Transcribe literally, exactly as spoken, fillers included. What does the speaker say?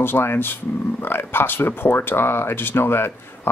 Those lines, possibly a port. Uh, I just know that.